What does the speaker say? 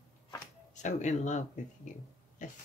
So in love with you. Yes.